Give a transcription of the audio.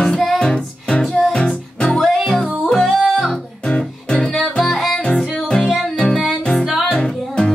That's just the way of the world. It never ends till the end, and then you start again.